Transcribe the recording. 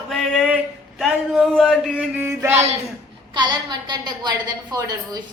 Colour మట్కంటకు పడదని powder పూసి.